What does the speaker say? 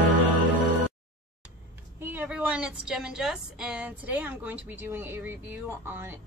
Hey everyone, it's Gem and Jess, and today I'm going to be doing a review on